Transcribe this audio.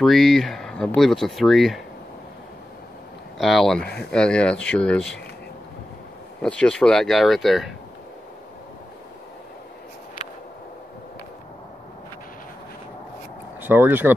3, I believe it's a 3 Allen. Yeah, it sure is. That's just for that guy right there. So we're just going to